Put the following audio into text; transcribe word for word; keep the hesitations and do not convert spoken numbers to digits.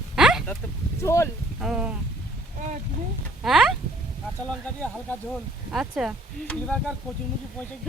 হ্যাঁ, ঝোল। ও হ্যাঁ, কাঁচা লঙ্কা দিয়ে হালকা ঝোল। আচ্ছা। সিলভার কার কচুরমুখী পয়সা।